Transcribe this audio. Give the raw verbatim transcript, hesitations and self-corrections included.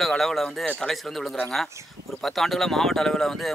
அளவில் வந்து தலை சிறந்து விளங்குறாங்க. ஒரு பத்து ஆண்டுகளாக மாவட்ட அளவில் வந்து.